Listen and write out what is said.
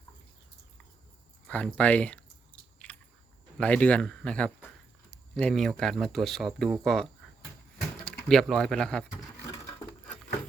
ผ่านไป หลายเดือนนะครับ ได้มีโอกาสมาตรวจสอบดูก็ เรียบร้อยไปแล้วครับ